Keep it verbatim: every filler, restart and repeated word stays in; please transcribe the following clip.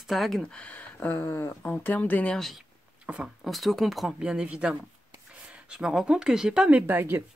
Stagne euh, en termes d'énergie. Enfin, on se comprend, bien évidemment. Je me rends compte que j'ai pas mes bagues.